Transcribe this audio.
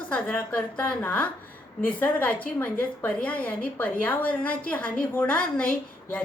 साजरा करताना निसर्गाची म्हणजेच पर्यायाने पर्यावरणाची हानी होणार नाही. या.